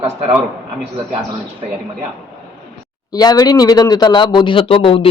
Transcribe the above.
स्तरावर आम्ही सुद्धा त्या आंदोलनाच्या तयारीमध्ये आहोत. यावेळी निवेदन देताना बोधिसत्व.